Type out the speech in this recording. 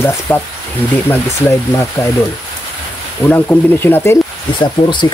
The spot, hindi mag-slide mga ka-idol. Unang kombinasyon natin, isa 4 6.